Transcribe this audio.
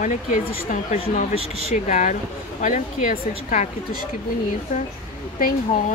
Olha aqui as estampas novas que chegaram. Olha aqui essa de cactos, que bonita. Tem rosa.